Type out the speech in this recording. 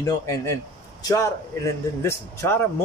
You know, and Chara, and then listen, Chara.